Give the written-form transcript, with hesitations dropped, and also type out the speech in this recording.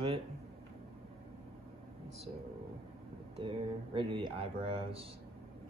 It. And so right there, right to the eyebrows.